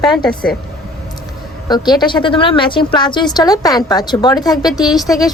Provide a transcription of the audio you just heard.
Pant আছে। ওকে, এটার সাথে তোমরা ম্যাচিং প্লাজো স্টাইলে প্যান্ট পাচ্ছ। বডি থাকবে 30 থেকে